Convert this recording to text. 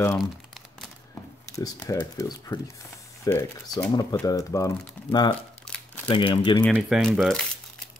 This pack feels pretty thick, so I'm going to put that at the bottom. Not thinking I'm getting anything, but.